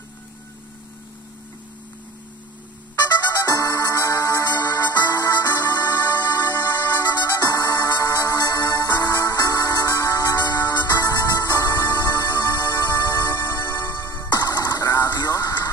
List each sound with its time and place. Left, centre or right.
3.4 s music: left
13.7 s music: left
14.3 s music: left